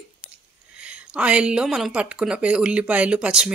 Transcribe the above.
ఆయిల్లో మనం పట్టుకున్న ఉల్లిపాయలు, పచ్చిమిర్చి.